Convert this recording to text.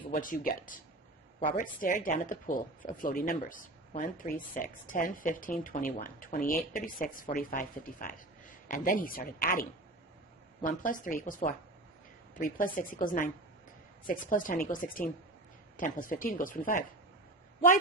What you get. Robert stared down at the pool of floating numbers. 1, 3, 6, 10, 15, 21, 28, 36, 45, 55. And then he started adding. 1 plus 3 equals 4. 3 plus 6 equals 9. 6 plus 10 equals 16. 10 plus 15 equals 25. Why